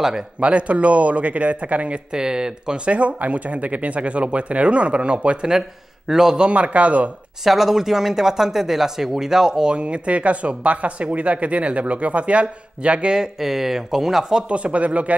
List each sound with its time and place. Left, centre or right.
0.4 s speech: right
2.1 s speech: centre
5.5 s speech: centre
6.4 s speech: right
7.4 s speech: centre; by 13.1 s right
13.1 s speech: centre
14.5 s speech: right